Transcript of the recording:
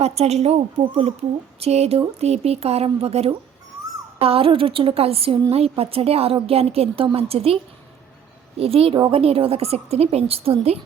పచ్చడిలో ఉప్పు, పులుపు, చేదు, తీపి, కారం, వగరు 6 రుచులు కలిసి ఉన్న ఈ పచ్చడి ఆరోగ్యానికి ఎంతో మంచిది. ఇది రోగనిరోధక శక్తిని పెంచుతుంది.